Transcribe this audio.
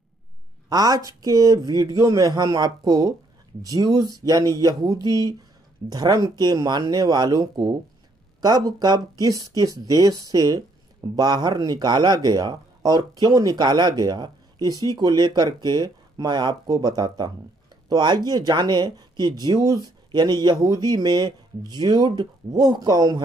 आज के वीडियो में हम आपको ज्यूज यानी यहूदी धर्म के मानने वालों को कब कब किस किस देश से बाहर निकाला गया और क्यों निकाला गया, इसी को लेकर के मैं आपको बताता हूं। तो आइए जानें कि ज्यूज यानी यहूदी में जूड वो कौम।